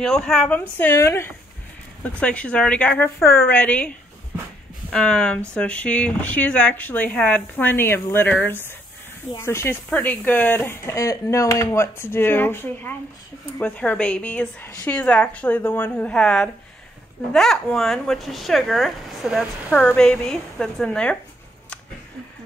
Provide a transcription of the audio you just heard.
She'll have them soon. Looks like she's already got her fur ready. So she's actually had plenty of litters. Yeah. So she's pretty good at knowing what to do with her babies. She's actually the one who had that one, which is Sugar. So that's her baby that's in there.